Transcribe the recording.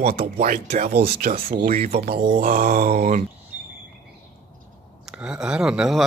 Want the white devils, just leave them alone. I don't know.